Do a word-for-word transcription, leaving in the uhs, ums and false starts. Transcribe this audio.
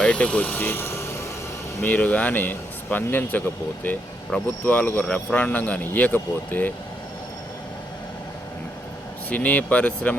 బయటకు వచ్చి మీరు కానీ స్పందించకపోతే, ప్రభుత్వాలకు రెఫరెండం కానీ ఇవ్వకపోతే సినీ పరిశ్రమ.